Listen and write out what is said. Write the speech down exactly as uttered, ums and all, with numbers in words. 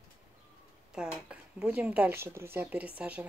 Так, будем дальше, друзья, пересаживать.